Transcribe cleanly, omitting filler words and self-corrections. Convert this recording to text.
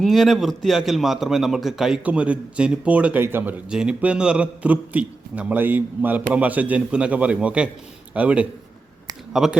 ഇങ്ങനെ വൃത്തിയാക്കിയാൽ മാത്രമേ നമുക്ക് കഴിക്കും ഒരു ജനിപ്പോട് കഴിക്കാൻ പറ്റൂ. ജനിപ്പ് എന്ന് പറഞ്ഞാൽ തൃപ്തി. നമ്മളെ ഈ മലപ്പുറം ഭാഷ ജനിപ്പ് എന്നൊക്കെ പറയും. ഓക്കെ, അവിടെ അപ്പോൾ.